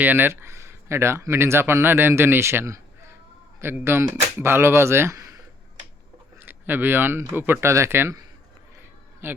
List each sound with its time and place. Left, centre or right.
0.0 s speech: right
6.4 s speech: right
9.2 s speech: right